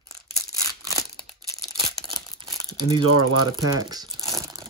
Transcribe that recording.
And these are a lot of packs.